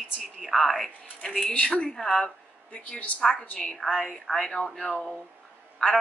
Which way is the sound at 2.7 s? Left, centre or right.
Left.